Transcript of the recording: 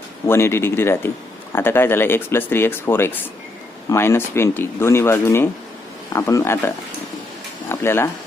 180 degree राहते. आता काय झालं? X plus three x, four x minus 20. दोन्ही बाजूने आपण आता आपल्याला.